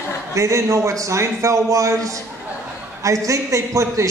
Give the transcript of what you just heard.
They didn't know what Seinfeld was. I think they put the